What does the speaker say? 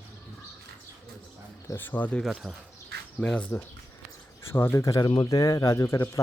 2.25 কাঠা মেরাজ, 2.25 কাঠার মধ্যে রাজউকের।